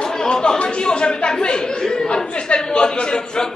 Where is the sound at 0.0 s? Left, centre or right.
Centre.